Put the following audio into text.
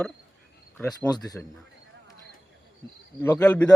Response দিছেন না। Local বিধায়ক।